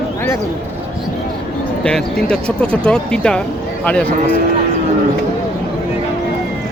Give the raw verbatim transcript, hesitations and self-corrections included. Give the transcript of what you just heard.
দেখেন তিনটা ছোট ছোট তিনটা আড়িয়া ষাঁড় বাছুর।